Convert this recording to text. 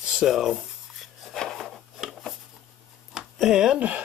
So, and